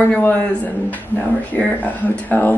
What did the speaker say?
Was, and now we're here at Hotel.